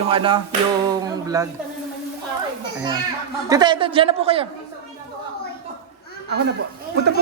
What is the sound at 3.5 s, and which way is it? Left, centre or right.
Speech, centre.